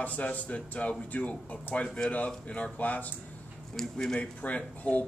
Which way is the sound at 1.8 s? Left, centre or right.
Centre.